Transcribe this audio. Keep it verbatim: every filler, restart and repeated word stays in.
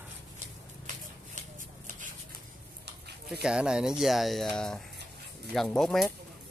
Cái kệ này nó dài gần bốn mét.